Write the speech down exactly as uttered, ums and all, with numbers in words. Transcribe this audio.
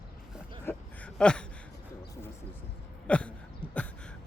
진짜 웃어 웃어 웃어. 괜찮아.